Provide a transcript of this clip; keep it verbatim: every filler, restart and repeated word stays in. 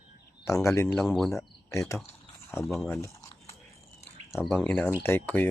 Tanggalin lang muna ito habang ano, habang inaantay ko.